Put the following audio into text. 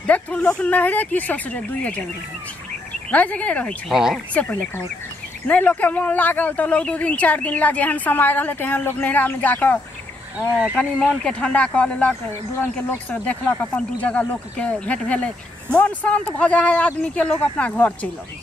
देखथुन लोक नैहरे की ससुरे दुइये जगह रहै छै, रहै छै कि नहि रहै छै? हाँ। से पहिले कहू। नहि लोकके मोन लागल तऽ लोक 2 दिन 4 दिन ला जेहन समय रहलै तेहन लोक नैहरामे जाकऽ कनि मोनके ठंडा कऽ लेलक, दू रङ्गके लोकसँ देखलक, अपन दू जगह लोकके भेट भेलै, मोन शान्त भऽ जाइ है आदमीके, लोक अपना घर चलि अबै।